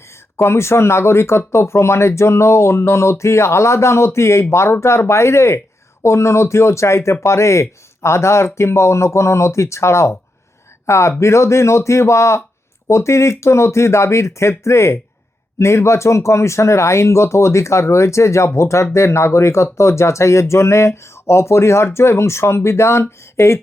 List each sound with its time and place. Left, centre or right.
0.3 s speech: left